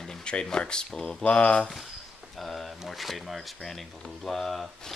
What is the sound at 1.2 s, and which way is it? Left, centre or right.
Speech, left.